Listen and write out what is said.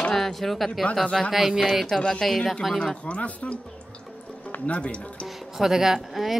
شروع کرد که تا به کی میای، تا به کی در خانه من. خانه هستم نبینه. خود دیگه.